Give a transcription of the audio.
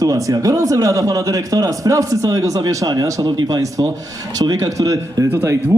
Sytuacja. Gorące brawa dla pana dyrektora, sprawcy całego zamieszania, szanowni państwo, człowieka, który tutaj długo.